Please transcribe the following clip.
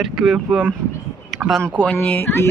Церкви в Анконі і